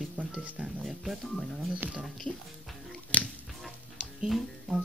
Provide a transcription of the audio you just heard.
Contestando, ¿de acuerdo? Bueno, vamos a soltar aquí y vamos.